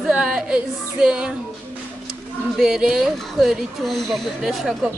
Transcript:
Ese mbere kubera icyo wumvaga udashaka?